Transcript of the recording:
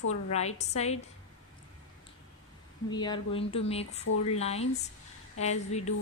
For right side we are going to make 4 lines as we do.